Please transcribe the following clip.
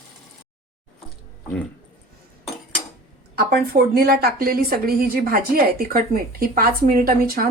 आपण फोडणीला टाकलेली सगळी ही जी भाजी आहे तिखट मीठ, ही 5 मिनिटं मी छान.